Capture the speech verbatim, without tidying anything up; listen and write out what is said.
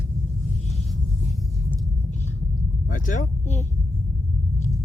맛있어요? 응.